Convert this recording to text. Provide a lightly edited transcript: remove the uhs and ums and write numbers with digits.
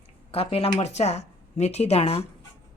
કાપેલા મરચાં, મેથી દાણા.